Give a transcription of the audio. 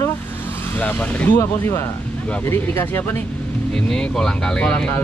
Berapa? 8.000. Dua porsi, Pak. Jadi Dua porsi. Dikasih apa nih? Ini kolang kaling. Kolang.